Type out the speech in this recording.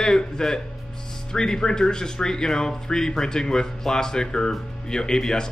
Out that 3D printers, just straight, you know, 3D printing with plastic or, you know, ABS.